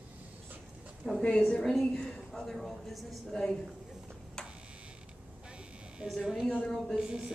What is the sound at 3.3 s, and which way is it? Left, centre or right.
Speech, centre.